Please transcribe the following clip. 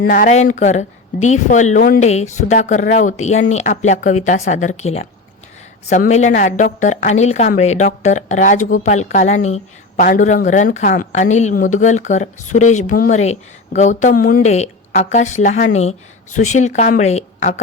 नारायणकर, दी. फ. लोंढे, सुधाकर राऊत यांनी आपल्या कविता सादर केल्या. संमेलनात डॉक्टर अनिल कांबळे, डॉक्टर राजगोपाल कालानी, पांडुरंग रणखांब, अनिल मुदगलकर, सुरेश भुमरे, गौतम मुंडे, आकाश लहाने, सुशील कांबळे.